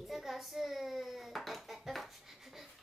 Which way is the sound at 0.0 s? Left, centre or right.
Centre.